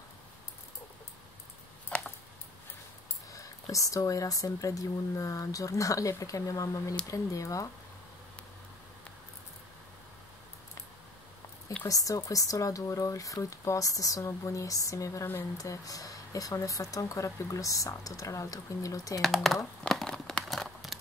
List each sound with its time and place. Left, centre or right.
3.3 s speech: left
11.9 s speech: left
19.2 s speech: centre
19.8 s crumpling: centre